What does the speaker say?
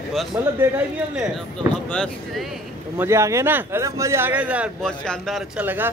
बस मतलब देखा ही नहीं हमने। अब बस तो मजे आ गए ना? अरे मजे आ गए सर, बहुत शानदार, अच्छा लगा।